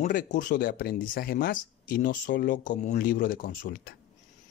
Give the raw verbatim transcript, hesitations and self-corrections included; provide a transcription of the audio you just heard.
Un recurso de aprendizaje más y no solo como un libro de consulta.